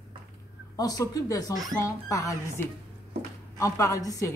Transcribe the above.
On s'occupe des enfants paralysés, en paralysie cérébrale.